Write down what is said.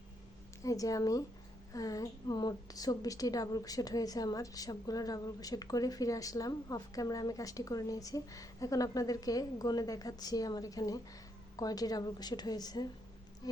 এই যে আমি মোট 24টি ডাবল ক্রোশেট হয়েছে আমার, সবগুলো ডাবল ক্রোশেট করে ফিরে আসলাম। অফ ক্যামেরা আমি কাজটি করে নিয়েছি। এখন আপনাদেরকে গুনে দেখাচ্ছি আমার এখানে কয়টি ডাবল ক্রোশেট হয়েছে।